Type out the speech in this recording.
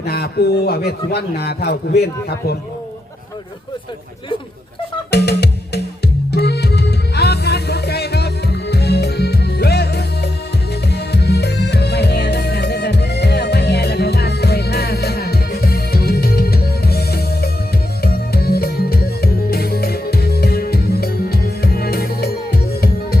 นาปูอเวสสุวรรณนาเท่ากุเวนครับผม อาการของใจครับ เฮ้ย มาแห่นะคะเด้อค่ะเด้อมาแห่แล้วก็วาดสวยท่านะคะ